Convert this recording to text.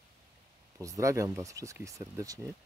Pozdrawiam Was wszystkich serdecznie.